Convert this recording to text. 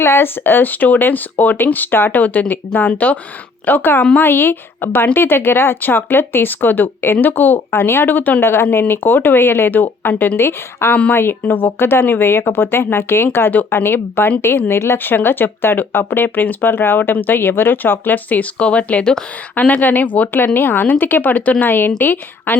Class students voting start అవుతుంది. దాంతో ఒక అమ్మాయి బంటి దగ్గర చాక్లెట్ తీసుకోదు. ఎందుకు అని అడుగుతుండగా నేను నీ కోటు వేయలేదు అంటుంది ఆ అమ్మాయి. నువ్వు ఒక్కదాన్ని వేయకపోతే నాకేం కాదు అని బంటి నిర్లక్ష్యంగా చెప్తాడు. అప్పుడే ప్రిన్సిపాల్ రావడంతో ఎవరూ చాక్లెట్స్ తీసుకోవట్లేదు అనగానే ఓట్లన్నీ ఆనందికే పడుతున్నాయేంటి అని.